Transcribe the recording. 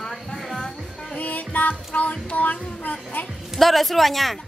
វា10 100ពាន់អេ ដុតឲ្យស្រួលអាញា។